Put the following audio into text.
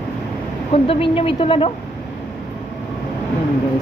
Condominium ito lang, no? Yan guys.